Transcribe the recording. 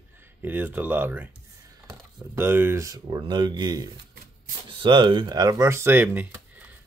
It is the lottery. But those were no good. So, out of our 70,